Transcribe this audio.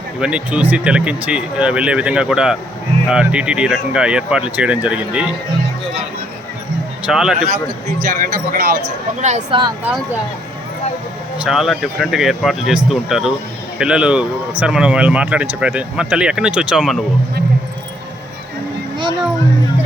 ఇవన్నీ చూసి తిలకించి వెళ్ళే విధంగా కూడా టీటీడీ రకంగా ఏర్పాట్లు చేయడం జరిగింది. చాలా డిఫరెంట్గా ఏర్పాట్లు చేస్తూ ఉంటారు పిల్లలు. ఒకసారి మనం వాళ్ళు మాట్లాడించే ప్రయత్నం. మా తల్లి, ఎక్కడి నుంచి వచ్చావమ్మా నువ్వు? నేను.